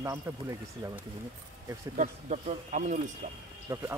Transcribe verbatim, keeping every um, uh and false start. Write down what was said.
নামটা ভুলে গেছিলাম আর কি, যিনি FCPS doctor Aminul Islam. Doctor.